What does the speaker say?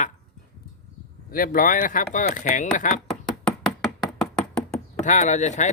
เรียบร้อยนะครับ ก็แข็งนะครับ ถ้าเราจะใช้